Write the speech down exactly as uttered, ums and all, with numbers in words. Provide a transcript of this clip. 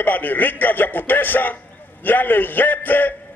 Badilika vya kutosha, yale yote.